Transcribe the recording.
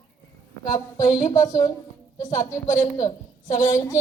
का पहिलीपासून तर सातवीपर्यंत सगळ्यांचे.